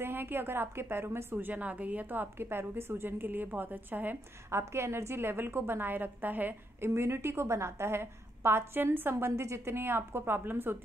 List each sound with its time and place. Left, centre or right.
0.0 s a woman's voice: right
4.5 s a woman's voice: right
6.9 s a woman's voice: right
9.2 s a woman's voice: right